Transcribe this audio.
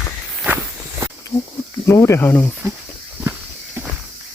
노래하는 숲.